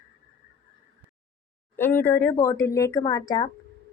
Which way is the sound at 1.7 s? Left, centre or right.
Centre.